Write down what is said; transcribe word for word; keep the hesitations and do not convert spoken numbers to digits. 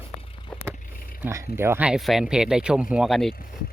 อ่ะเดี๋ยวให้แฟนเพจได้ชมหัวกันอีก